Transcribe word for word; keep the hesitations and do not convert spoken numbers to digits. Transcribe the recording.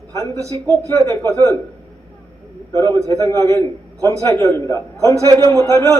반드시 꼭 해야 될 것은 여러분, 제 생각엔 검찰개혁입니다. 검찰개혁 못하면.